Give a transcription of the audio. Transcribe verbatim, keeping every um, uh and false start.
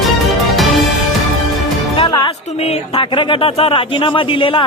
काल आज तुम्ही ठाकरे गटाचा राजीनामा दिलेला.